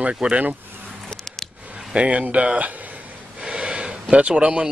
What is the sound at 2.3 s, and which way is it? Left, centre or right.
Speech, right.